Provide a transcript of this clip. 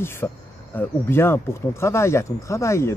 Ou bien pour ton travail, à ton travail.